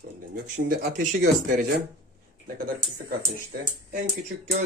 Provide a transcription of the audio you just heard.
Problem yok. Şimdi ateşi göstereceğim. Ne kadar kısık ateşte. En küçük göz.